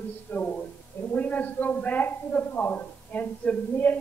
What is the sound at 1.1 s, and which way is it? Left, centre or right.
A man's voice, left.